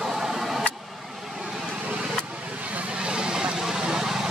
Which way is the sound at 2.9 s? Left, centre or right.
Right.